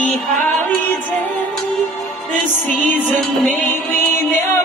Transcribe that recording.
Holiday, the season may we never.